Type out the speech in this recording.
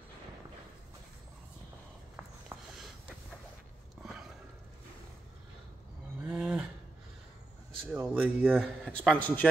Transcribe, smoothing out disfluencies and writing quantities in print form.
See all the expansion